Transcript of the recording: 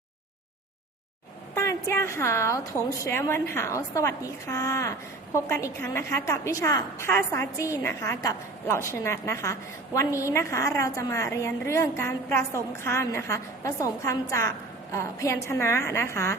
大家好，同学们好，สวัสดีค่ะ พบกันอีกครั้งนะคะกับวิชาภาษาจีนนะคะกับเหล่าชนะนะคะ วันนี้นะคะเราจะมาเรียนเรื่องการผสมคำนะคะ ผสมคำจากพยัญชนะนะคะ